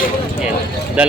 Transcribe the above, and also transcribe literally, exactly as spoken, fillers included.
Yan.